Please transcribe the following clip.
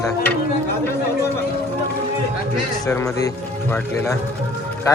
मिक्सरमध्ये वाटलेला. काय?